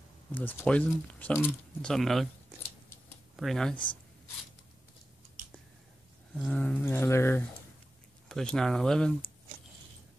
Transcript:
This poison or something other. Pretty nice. Another Push 911.